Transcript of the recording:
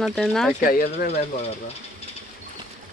No te nace. Es que ahí es donde lo agarró.